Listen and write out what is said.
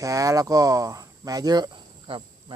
ช้าแล้วก็มาเยอะครับ